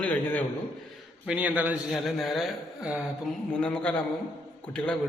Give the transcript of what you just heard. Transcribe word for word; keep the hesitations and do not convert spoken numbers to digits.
കഴിഞ്ഞതേ ഉള്ളൂ. അപ്പോൾ ഇനി എന്താണെന്ന് വെച്ച് കഴിഞ്ഞാൽ നേരെ ആ, ഇപ്പം മൂന്നേ മുക്കാലാകുമ്പം കുട്ടികളെ.